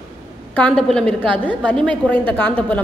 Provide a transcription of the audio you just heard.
காந்தப்புலம் இருக்காது, வலிமை குறைந்த காந்தப்புலம்.